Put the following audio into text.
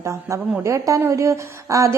കേട്ടോ. അപ്പോൾ മുടി വെട്ടാൻ ഒരു ആദ്യം.